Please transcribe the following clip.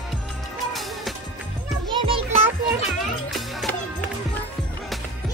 ये मेरी क्लास में है।